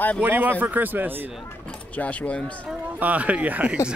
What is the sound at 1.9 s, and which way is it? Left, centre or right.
Speech, left.